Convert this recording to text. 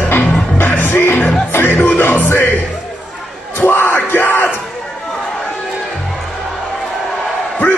Machine, fais-nous danser. 3, 4. Plus.